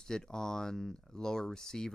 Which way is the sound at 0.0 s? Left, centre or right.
Centre.